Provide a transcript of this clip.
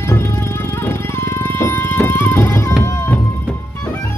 (no speech)